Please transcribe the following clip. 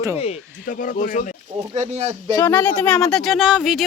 ওকে নিয়ে সোনালি, তুমি আমাদের জন্য ভিডিও।